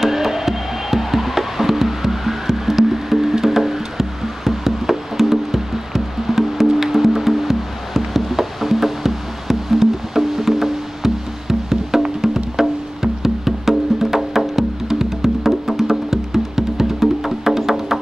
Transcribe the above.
(no speech)